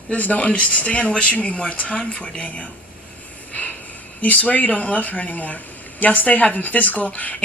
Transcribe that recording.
I just don't understand what you need more time for, Danielle. You swear you don't love her anymore. Y'all stay having physical.